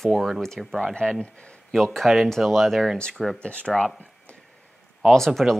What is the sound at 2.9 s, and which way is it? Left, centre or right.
Speech, centre.